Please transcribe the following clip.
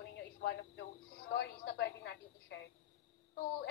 Ninyo is one of those stories na pwede natin i-share to.